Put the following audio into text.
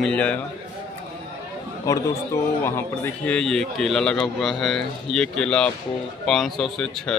मिल जाएगा। और दोस्तों वहाँ पर देखिए ये केला लगा हुआ है, ये केला आपको 500 से 600।